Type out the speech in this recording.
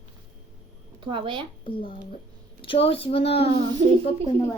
Плаває. Плаває. Чогось вона своєю попкою наверх.